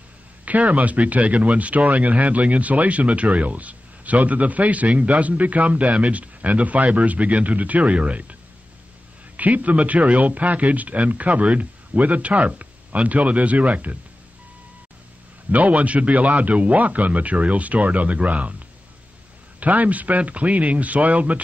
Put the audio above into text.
Care must be taken when storing and handling insulation materials so that the facing doesn't become damaged and the fibers begin to deteriorate. Keep the material packaged and covered with a tarp until it is erected. No one should be allowed to walk on material stored on the ground. Time spent cleaning soiled material.